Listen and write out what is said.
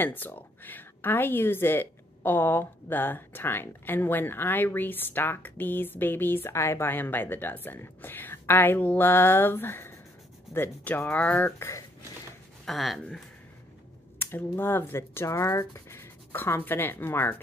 Pencil. I use it all the time. And when I restock these babies, I buy them by the dozen. I love the dark, confident mark.